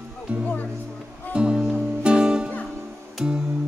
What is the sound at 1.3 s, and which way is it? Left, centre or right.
Music, centre.